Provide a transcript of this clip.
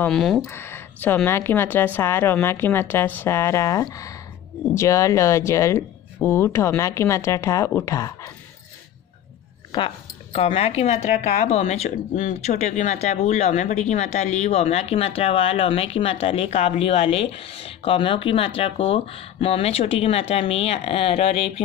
मु, समा की मात्रा सा, रमा की मात्रा सारा, ज ल जल, उ, ठमा की मात्रा ठा उठा। कमा की मात्रा का, ब में छोटे की मात्रा बू, ल में बड़ी की मात्रा ली, व में की मात्रा वा, ल में की मात्रा ले, काबली वाले। क में की मात्रा को, म में छोटी की मात्रा मी, र रेफ की।